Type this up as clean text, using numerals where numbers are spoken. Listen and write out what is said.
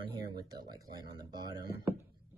On here with the like line on the bottom.